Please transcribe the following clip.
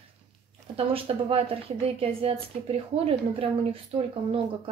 Потому что бывает, орхидейки азиатские приходят, но прям у них столько много